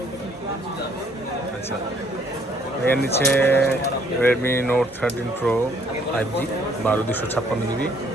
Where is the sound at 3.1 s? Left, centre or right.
Centre.